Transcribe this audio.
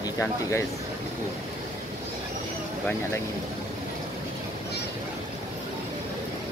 Cantik guys, itu banyak lagi.